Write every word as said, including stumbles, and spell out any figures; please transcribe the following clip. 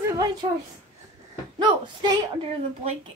My choice. No, stay under the blanket.